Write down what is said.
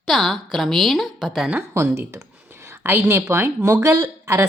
ಕ್ರಮೇಣ ಪತನ ಹೊಂದಿತು. ಐದನೇ ಪಾಯಿಂಟ್, ಮೊಘಲ್ ಅರಸ.